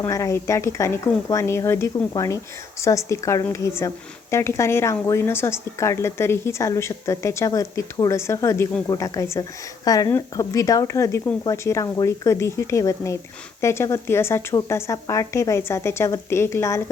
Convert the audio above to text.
आहे त्या ठिकाणी कुंकवाने, हळदी कुंकवाने स्वस्तिक काढून घ्यायचं. त्या ठिकाणी रांगोळीनं स्वस्तिक काढलं तरीही चालू शकतं. त्याच्यावरती थोडंसं हळदी कुंकू टाकायचं, कारण विदाऊट हळदी कुंकवाची रांगोळी कधीही ठेवत नाहीत. त्याच्यावरती असा छोटासा पाट ठेवायचा, त्याच्यावरती एक लाल.